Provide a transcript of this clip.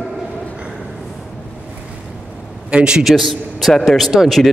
And she just sat there stunned. She didn't.